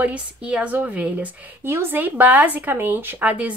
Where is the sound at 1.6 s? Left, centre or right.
Right.